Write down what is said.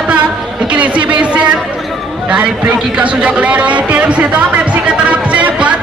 था, लेकिन इसी बीच से direct free kick का सुযোग ले रहे हैं टीम सीतम एफसी की तरफ से।